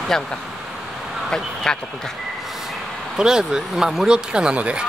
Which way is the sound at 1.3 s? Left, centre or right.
Centre.